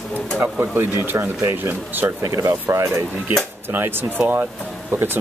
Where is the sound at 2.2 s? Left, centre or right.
Right.